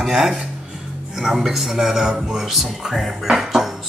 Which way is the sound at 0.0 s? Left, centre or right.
Centre.